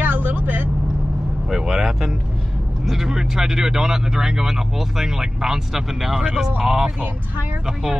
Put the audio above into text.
Yeah, a little bit. Wait, what happened? We tried to do a donut in the Durango and the whole thing bounced up and down. It was awful. For the entire The whole